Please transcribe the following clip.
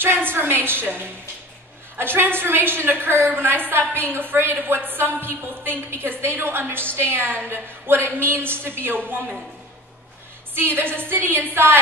Transformation. A transformation occurred when I stopped being afraid of what some people think because they don't understand what it means to be a woman. See, there's a city inside.